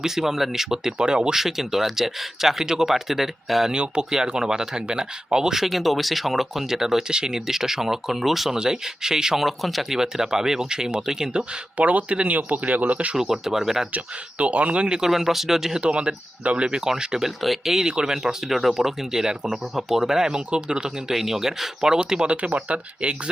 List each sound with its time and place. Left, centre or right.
0.0 s speech: centre
1.4 s speech: centre
3.7 s speech: right; by 8.5 s centre
8.5 s speech: centre
10.0 s speech: centre
11.8 s speech: right
13.1 s speech: centre
13.9 s speech: right
15.0 s speech: centre
15.8 s speech: right
16.6 s speech: centre
17.4 s speech: centre
17.8 s speech: centre
21.1 s speech: centre; by 23.3 s right